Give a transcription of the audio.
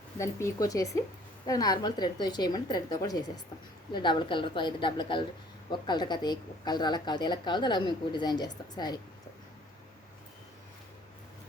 దాన్ని పీకో చేసి ఇలా నార్మల్ థ్రెడ్తో చేయమంటే థ్రెడ్తో కూడా చేసేస్తాం. ఇలా డబుల్ కలర్తో అయితే డబుల్ కలర్, ఒక కలర్ కాదు ఒక కలర్ అలా కాదు, ఎలా కావాలి అలా మీకు డిజైన్ చేస్తాం శారీ.